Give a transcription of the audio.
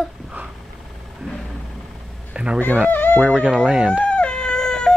And where are we gonna land?